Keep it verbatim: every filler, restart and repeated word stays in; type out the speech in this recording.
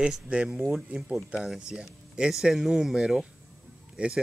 Es de mucha importancia. Ese número, ese